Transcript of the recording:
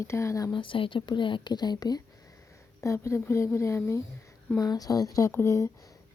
আর আমার শাড়িটা পুরো একই টাইপের। তারপরে ঘুরে ঘুরে আমি মা সরস্বতী ঠাকুরের।